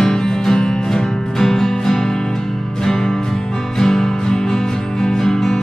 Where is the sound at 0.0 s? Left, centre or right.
Centre.